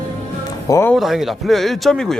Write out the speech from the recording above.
어우, 다행이다. 플레이어 1점이고요.